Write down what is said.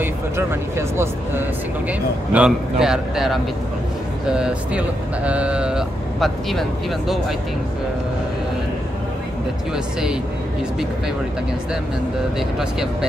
If Germany has lost a single game? No. They are unbeatable. Still, but even though I think that USA is big favorite against them, and they just have bad.